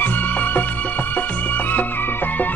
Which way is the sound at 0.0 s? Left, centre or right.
Left.